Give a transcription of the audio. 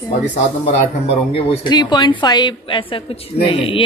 बाकी 7 number 8 number होंगे वो इसके 3.5 ऐसा कुछ नहीं।